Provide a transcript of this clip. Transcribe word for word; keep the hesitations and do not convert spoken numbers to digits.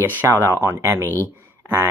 A shout out on Emmy. And